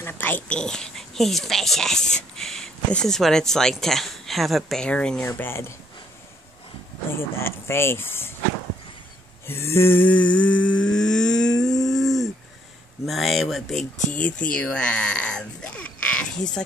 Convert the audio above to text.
Gonna bite me. He's vicious. This is what it's like to have a bear in your bed. Look at that face. Ooh, my, what big teeth you have. He's like